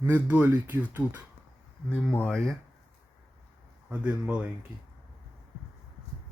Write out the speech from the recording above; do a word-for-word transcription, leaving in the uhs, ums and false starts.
Недоліків тут немає. Один маленький.